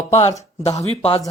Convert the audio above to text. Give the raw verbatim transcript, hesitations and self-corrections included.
पार्थ दहावी पास.